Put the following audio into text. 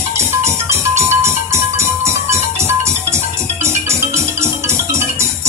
(no speech)